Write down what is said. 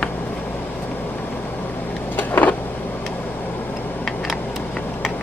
(no speech)